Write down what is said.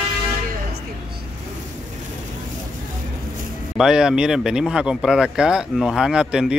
Variedad de estilos. Vaya, miren, venimos a comprar acá, nos han atendido.